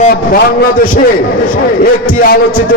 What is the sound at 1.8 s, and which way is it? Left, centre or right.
Speech, left.